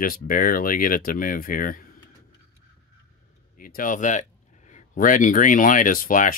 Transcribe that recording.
Just barely get it to move here. You can tell if that red and green light is flashing.